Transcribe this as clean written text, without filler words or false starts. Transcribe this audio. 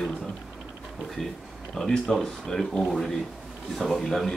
Huh? Okay. Now this dog is very old already. It's about 11